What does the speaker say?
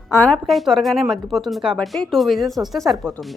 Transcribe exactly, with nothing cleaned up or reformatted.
ఆనపకాయ త్వరగానే మగ్గిపోతుంది కాబట్టి టూ విజిల్స్ వస్తే సరిపోతుంది.